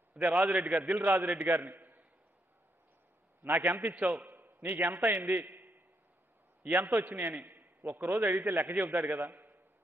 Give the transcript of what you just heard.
అదే రాజురెడ్డి గారు, దిల్ రాజురెడ్డి గారిని, నాకెంత ఇచ్చావు, నీకు ఎంత అయింది, ఎంత వచ్చినాయి అని ఒక్కరోజు అడిగితే లెక్క చెబుతాడు కదా.